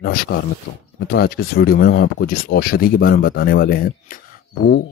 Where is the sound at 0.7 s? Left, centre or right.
Left.